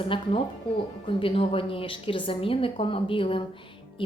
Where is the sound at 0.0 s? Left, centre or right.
Left.